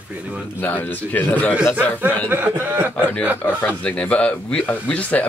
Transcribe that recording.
Anyone? No, I'm just kidding. That's our friend, our friend's nickname. But we just say.